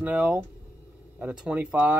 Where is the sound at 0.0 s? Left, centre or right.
Centre.